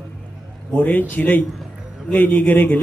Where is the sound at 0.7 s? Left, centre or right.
Left.